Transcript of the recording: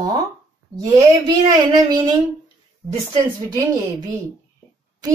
ஏபினா என்ன meaning? Distance between AB.